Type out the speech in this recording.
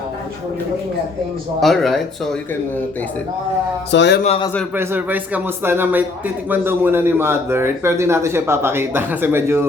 When you're looking at things like Alright, so you can taste it. So ayan mga ka-surprise, surprise, kamusta na? May titikman daw muna ni Mother, pero di natin siya papakita kasi medyo